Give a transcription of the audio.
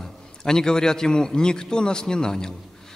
Они говорят ему: «Никто нас не нанял».